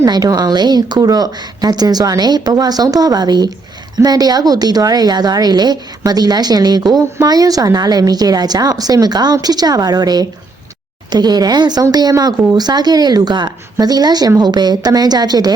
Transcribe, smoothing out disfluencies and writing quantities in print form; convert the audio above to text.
နိုင်ထုံအောင်လေခုတော့နာကျင်စွာနဲ့ဘဝဆုံးသွားပါပြီ။အမှန်တရားကိုတည်သွားတဲ့ရာသွားတွေလည်းမသီလရှင်လေးကိုမှားယွင်းစွာနားလည်မိခဲ့တာကြောင့်စိတ်မကောင်းဖြစ်ကြပါတော့တယ်။တကယ်တမ်းစုံတရေမကိုစားခဲ့တဲ့လူကမသီလရှင်မဟုတ်ပဲတမန်ကြားဖြစ်တဲ့။